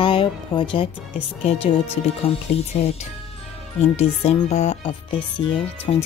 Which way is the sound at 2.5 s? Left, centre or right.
Left.